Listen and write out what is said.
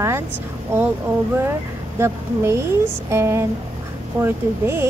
All over the place. And for today,